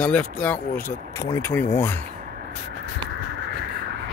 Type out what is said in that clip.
I left out was the 2021.